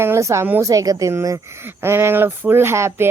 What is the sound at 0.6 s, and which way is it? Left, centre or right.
Speech, right.